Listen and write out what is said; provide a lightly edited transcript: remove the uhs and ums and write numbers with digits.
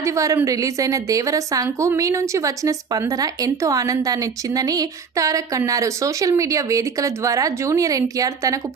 ఆదివారం రిలీజ్ అయిన దేవర సాంగ్కు మీ నుంచి వచ్చిన స్పందన ఎంతో ఆనందాన్నిచ్చిందని తారక్ అన్నారు. సోషల్ మీడియా వేదికల ద్వారా జూనియర్ ఎన్టీఆర్ తనకు